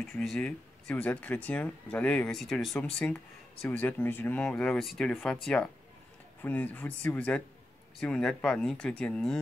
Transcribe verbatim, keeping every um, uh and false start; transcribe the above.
Utilisez. Si vous êtes chrétien, vous allez réciter le psaume cinq. Si vous êtes musulman, vous allez réciter le Fatiha. Vous, vous, si vous êtes, si vous n'êtes pas ni chrétien ni